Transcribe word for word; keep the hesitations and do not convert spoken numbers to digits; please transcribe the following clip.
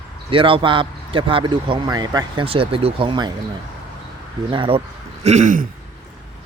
เดี๋ยวเราพาจะพาไปดูของใหม่ไปช่างเสิร์ชไปดูของใหม่กันหน่อย อยู่หน้ารถ